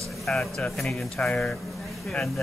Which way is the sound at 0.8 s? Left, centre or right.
Centre.